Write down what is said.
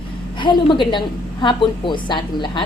Hello, magandang hapon po sa ating lahat.